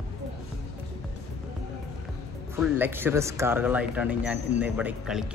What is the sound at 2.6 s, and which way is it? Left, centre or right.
Speech, centre.